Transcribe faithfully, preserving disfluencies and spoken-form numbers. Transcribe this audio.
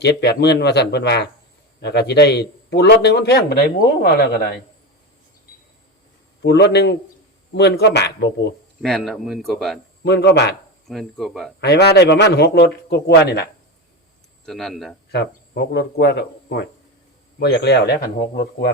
เจ็ดแปดหมื่นว่าซั่นเพิ่นว่าแล้วก็สิได้ปูนรถหนึงมันแพงปานใดหมู่ว่าแล้วก็ได้ ปูนรถหนึงหมื่นกว่าบาทบ่ปู แม่นละหมื่นกว่าบาท หมื่นกว่าบาท หมื่นกว่าบาท ให้ว่าได้ประมาณหกรถกว่าๆนี่แหละ เท่านั้นนะ ครับหกรถกว่าก็โอ้ยบ่อยากแล้วแหล้วคันหกรถกว่า